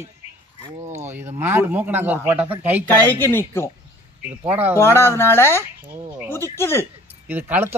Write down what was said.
ஓ, இது மாடு மூக்கணாங்கயிறு போட்டா தான் கைக்கு நிக்கும். இது போடாதனால குதிக்குது. இது கழுத்துல.